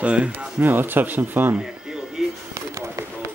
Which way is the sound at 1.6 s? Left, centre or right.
Centre.